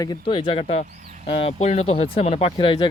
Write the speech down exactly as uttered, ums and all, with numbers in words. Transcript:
কিন্তু এই জায়গাটা আহ, পরিণত হয়েছে, মানে পাখিরা এই জায়গা।